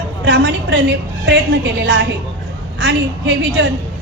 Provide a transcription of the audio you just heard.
प्रामाणिक प्रयत्न केलेला आहे आणि हे विजन.